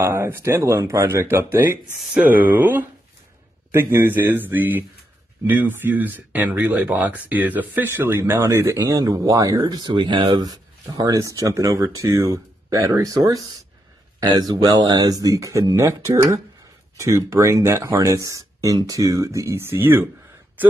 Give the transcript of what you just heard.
Standalone project update. So, big news is the new fuse and relay box is officially mounted and wired. So we have the harness jumping over to battery source, as well as the connector to bring that harness into the ECU. So